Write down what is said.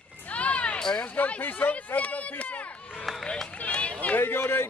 Hey, let's go, piece of it. Let's go, piece of it. There you go, there you